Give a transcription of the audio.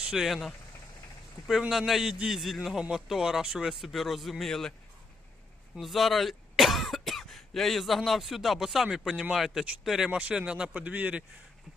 Машина. Купив на неї дізельного мотора, що ви собі розуміли. Ну, зараз я її загнав сюди, бо самі розумієте, чотири машини на подвір'ї.